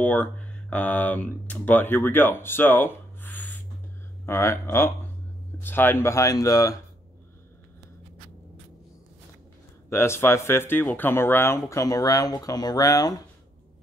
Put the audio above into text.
But here we go. So, all right, oh, it's hiding behind the S550. We'll come around, we'll come around, we'll come around.